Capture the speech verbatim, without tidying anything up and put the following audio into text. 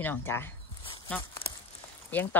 พี่น้องจ๋า เนาะ เลี้ยงต่อ